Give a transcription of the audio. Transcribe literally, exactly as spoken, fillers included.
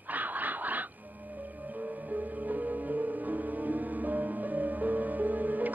வரான் வரான் வரான்.